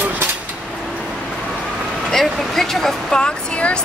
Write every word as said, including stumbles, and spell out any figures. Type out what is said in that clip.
There's a picture of a fox here.